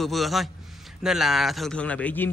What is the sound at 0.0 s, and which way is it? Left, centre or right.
Speech, centre.